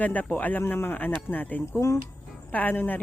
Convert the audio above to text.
Maganda po, alam ng mga anak natin kung paano na.